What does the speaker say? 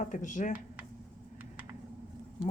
Вже.